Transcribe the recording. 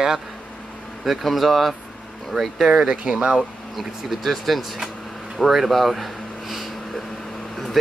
That comes off right there, that came out. You can see the distance right about